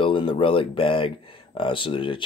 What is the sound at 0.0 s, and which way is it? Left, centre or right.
Speech, left.